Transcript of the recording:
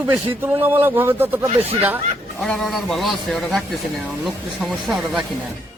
বেশি, তুলনামূলকভাবে ততটা বেশি না। অর্ডার ভালো আছে, অর্ডার রাখতেছি না, লোকের সমস্যা, অর্ডার রাখি না।